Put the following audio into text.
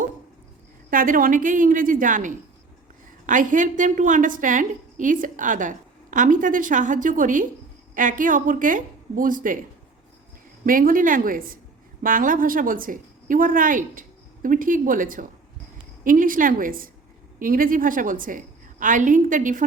তাদের অনেকেই ইংরেজি জানে। I help them to understand each other. আমি তাদের সাহায্য করি একে অপরকে বুঝতে। বেঙ্গলি ল্যাঙ্গুয়েজ, বাংলা ভাষা বলছে, You are right. তুমি ঠিক বলেছ। ইংলিশ ল্যাঙ্গুয়েজ, ইংরেজি ভাষা বলছে, I link the different.